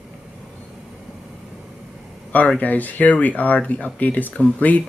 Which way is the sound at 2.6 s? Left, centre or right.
Left.